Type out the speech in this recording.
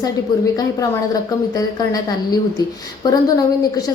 पूर्वी काही प्रमाणात रक्कम वितरित करण्यात आलेली होती. परंतु नवीन निकषात.